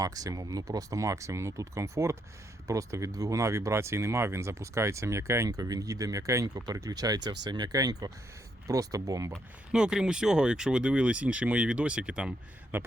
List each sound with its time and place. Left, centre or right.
0.0 s speech: right
8.6 s speech: right
9.7 s speech: centre
12.7 s a man's voice: right